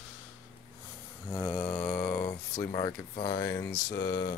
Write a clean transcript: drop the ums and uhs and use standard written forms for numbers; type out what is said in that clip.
Flea market finds.